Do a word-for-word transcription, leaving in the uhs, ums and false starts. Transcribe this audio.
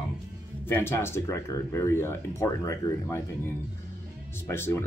Um, fantastic record, very uh, important record in my opinion, especially when